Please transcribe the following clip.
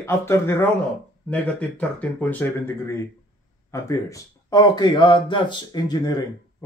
After the round off, negative 13.7 degree amperes. Okay, that's engineering.